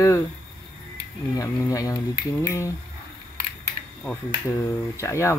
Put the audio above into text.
Minyak-minyak yang leaking ni, oil filter cap ayam.